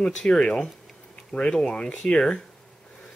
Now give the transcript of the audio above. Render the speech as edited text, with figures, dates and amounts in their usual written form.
Material right along here.